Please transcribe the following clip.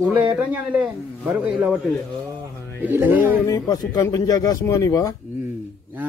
Ulèe tanya lé, baru ék lam watèe. Jadi lagèe Oh, ini pasukan penjaga semua nih, Bah.